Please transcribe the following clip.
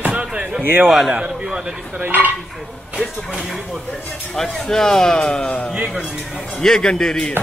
ये वाला। अरबी वाला जिस तरह ये पीस है, इसको गंडेरी बोलते हैं। अच्छा, ये गंडेरी है। ये गंडेरी है।